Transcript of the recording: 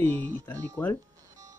Y tal y cual.